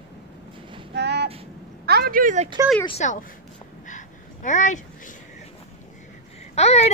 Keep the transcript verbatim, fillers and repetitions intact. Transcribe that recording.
Uh, I'm gonna do the kill yourself. All right. All right.